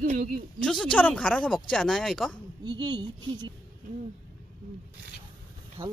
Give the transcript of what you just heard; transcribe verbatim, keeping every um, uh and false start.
지금 여기 주스처럼 갈아서 먹지 않아요, 이거? 이게 잎이 지금. 음, 음.